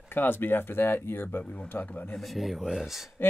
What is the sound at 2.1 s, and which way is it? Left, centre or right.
Speech, centre.